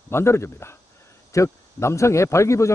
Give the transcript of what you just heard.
만들어줍니다. 즉 남성의 발기부전.